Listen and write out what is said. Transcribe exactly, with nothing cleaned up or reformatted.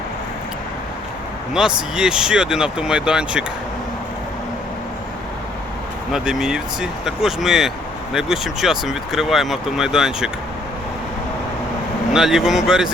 У нас є ще один автомайданчик на Деміївці. Також ми найближчим часом відкриваємо автомайданчик на лівому березі.